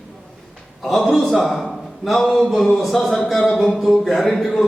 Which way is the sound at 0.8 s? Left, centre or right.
Centre.